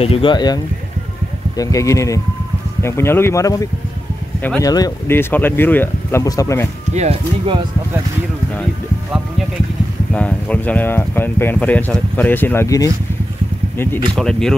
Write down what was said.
Ada juga yang kayak gini nih. Yang punya lu gimana, Bang? Yang punya lu di Scotland biru ya, lampu stop lamp ya? Iya, ini gua Scotland biru. Nah, jadi lampunya kayak gini. Nah, kalau misalnya kalian pengen variasiin lagi nih, ini di Scotland biru.